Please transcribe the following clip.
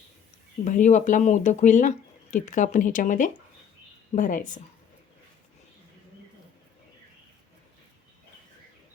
भरीव आपला मोदक होईल ना तितकं आपण ह्याच्यामध्ये भरायचं.